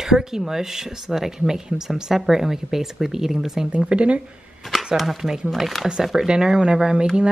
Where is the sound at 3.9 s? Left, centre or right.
Right.